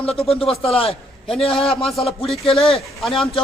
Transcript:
तो बंदोबस्ताला आहे. ह्याने ह्या माणसाला पुढे केलंय आणि आमच्या.